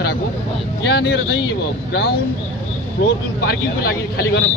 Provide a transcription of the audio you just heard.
त्यहाँनिर चाहिँ ground floor जुन पार्किङको लागि खाली गर्न।